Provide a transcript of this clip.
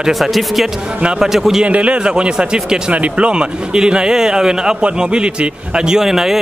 Certificate na apate kujiendeleza kwenye certificate na diploma, ili na yeye awe na upward mobility, ajione na yeye.